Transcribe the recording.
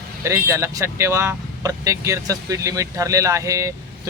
Race द्या. लक्षात ठेवा, प्रत्येक गिअरचं स्पीड लिमिट ठरलेलं आहे.